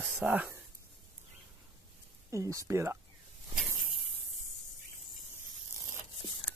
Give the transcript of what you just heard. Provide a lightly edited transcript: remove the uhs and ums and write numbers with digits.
Assar e esperar.